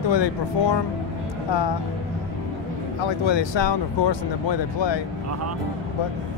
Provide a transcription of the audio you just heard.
The way they perform. I like the way they sound, of course, and the way they play. But